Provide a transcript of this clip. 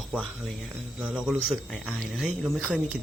ว่ะอะไรเงี้ยแล้วเราก็รู้สึกอายๆนะเฮ้ยเราไม่เคยมีกลิ่น